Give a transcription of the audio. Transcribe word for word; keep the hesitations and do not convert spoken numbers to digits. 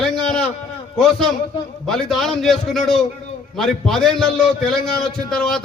తెలంగాణ కోసం బలిదానం చేసుకున్నాడు. మరి పదేళ్లలో తెలంగాణ వచ్చిన తర్వాత.